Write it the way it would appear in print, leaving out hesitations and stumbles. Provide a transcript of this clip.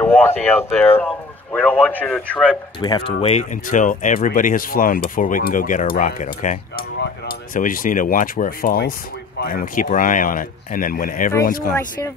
Walking out there. We don't want you to trip. We have to wait until everybody has flown before we can go get our rocket, okay? So we just need to watch where it falls, and we'll keep our eye on it. And then when everyone's gone.